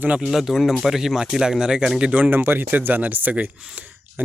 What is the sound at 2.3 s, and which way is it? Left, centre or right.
Speech, right.